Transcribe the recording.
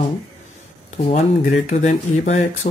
तो 1 greater than a by x.